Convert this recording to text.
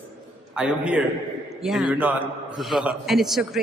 I am here, and you're not. And it's so great.